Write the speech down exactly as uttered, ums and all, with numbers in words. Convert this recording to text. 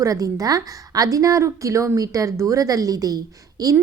ಪುರದಿಂದ ಹದಿನಾರು ಕಿಲೋಮೀಟರ್ ದೂರದಲ್ಲಿದೆ.